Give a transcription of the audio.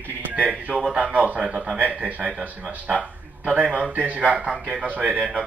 切にて非常ボタンが押されたため停車いたしました。ただいま運転士が関係箇所へ連絡。